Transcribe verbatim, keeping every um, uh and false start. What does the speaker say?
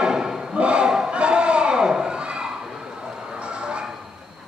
Một, bắt đầu.